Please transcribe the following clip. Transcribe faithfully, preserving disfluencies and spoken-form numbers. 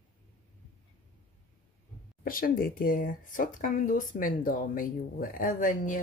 Përshëndetje, sot kam vendos me nda me juve edhe një.